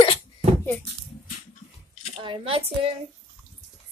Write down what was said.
Here. Alright, my turn.